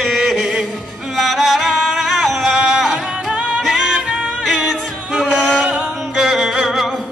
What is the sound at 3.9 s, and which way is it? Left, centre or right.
Music, centre.